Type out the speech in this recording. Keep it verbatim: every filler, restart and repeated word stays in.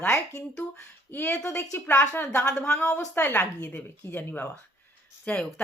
কিন্তু ইয়ে তো দেখছি প্লাস্টার দাঁত ভাঙা অবস্থায় লাগিয়ে দেবে, কি জানি বাবা। যাই হোক।